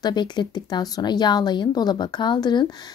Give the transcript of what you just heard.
Beklettikten sonra yağlayın, dolaba kaldırın.